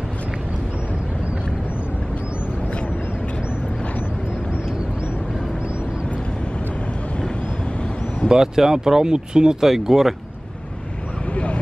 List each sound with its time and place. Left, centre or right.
8.3 s speech: centre
9.7 s speech: centre